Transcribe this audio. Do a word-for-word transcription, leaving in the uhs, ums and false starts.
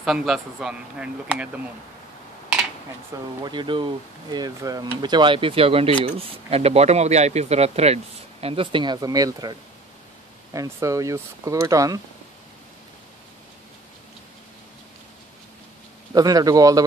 Sunglasses on and looking at the moon. And so what you do is, um, whichever eyepiece you are going to use, at the bottom of the eyepiece there are threads, and this thing has a male thread. And so you screw it on. Doesn't have to go all the way.